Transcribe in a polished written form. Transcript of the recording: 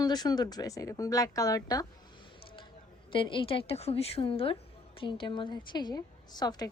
সুন্দর সুন্দর ড্রেস। এই দেখুন ব্ল্যাক কালারটা, দেন এইটা একটা খুবই সুন্দর প্রিন্টের মধ্যে থাকছে, এই যে সফট।